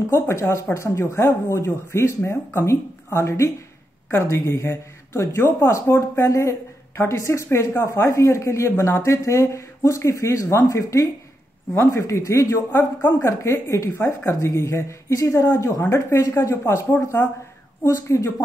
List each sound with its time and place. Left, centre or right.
0.1 s speech: left
13.8 s speech: left